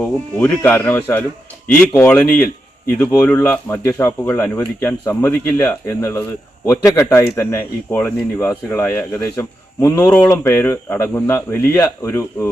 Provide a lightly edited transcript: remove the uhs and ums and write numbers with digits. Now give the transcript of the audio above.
പോകും. ഒരു കാരണവശാലും ഈ കോളനിയിൽ ഇതുപോലുള്ള മദ്യഷാപ്പുകൾ അനുവദിക്കാൻ സമ്മതിക്കില്ല എന്നുള്ളത് ഒറ്റക്കെട്ടായി തന്നെ ഈ കോളനി നിവാസികളായ ഏകദേശം 300ഓളം പേര് അടങ്ങുന്ന വലിയ ഒരു